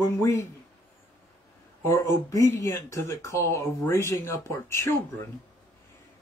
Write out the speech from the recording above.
When we are obedient to the call of raising up our children,